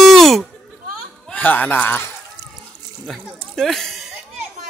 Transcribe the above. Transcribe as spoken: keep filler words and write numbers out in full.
Hana.